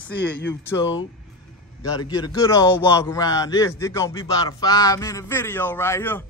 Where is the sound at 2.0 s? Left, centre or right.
Centre.